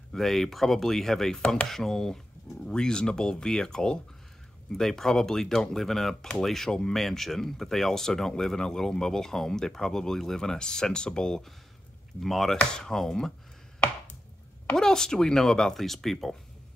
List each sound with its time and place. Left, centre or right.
0.1 s speech: centre
12.2 s speech: centre
14.8 s speech: centre